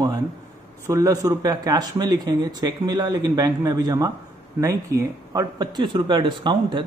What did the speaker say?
मोहन 1600 रुपया कैश में लिखेंगे, चेक मिला लेकिन बैंक में अभी जमा नहीं किए, और 25 रुपया डिस्काउंट है।